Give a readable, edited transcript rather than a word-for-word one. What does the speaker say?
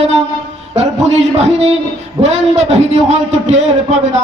না, তার পুলিশ বাহিনী, গোয়েন্দা বাহিনী হয়তো টের পাবে না।